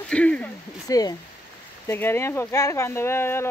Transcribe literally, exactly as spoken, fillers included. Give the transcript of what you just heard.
Sí, te quería enfocar cuando veo yo lo